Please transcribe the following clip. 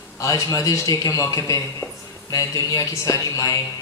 आज mother's day के मौके पे मैं दुनिया की सारी माएँ।